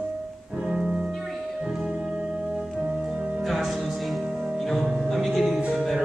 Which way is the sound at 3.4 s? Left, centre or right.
Centre.